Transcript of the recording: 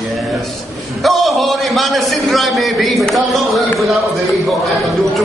Yes. Oh, hoary man, a cinder I may be, but I'll not leave without thee. Oh, I can do.